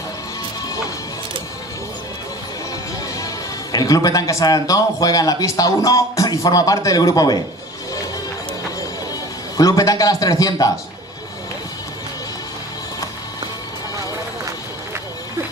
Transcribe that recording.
El Club Petanca San Antón juega en la pista 1 y forma parte del grupo B. Club Petanca Las 300.